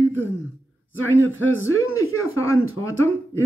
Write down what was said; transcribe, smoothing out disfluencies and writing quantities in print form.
Üben. Seine persönliche Verantwortung.